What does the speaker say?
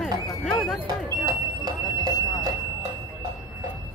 No, that's fine. Yeah.